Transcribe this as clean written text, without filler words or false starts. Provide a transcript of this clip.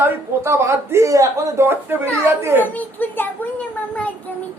আমি পোতা বাদ দিয়ে এখন 10টা বেরিয়ে যাচ্ছে। আমি স্কুল যাবো না মামা, আজকে আমি।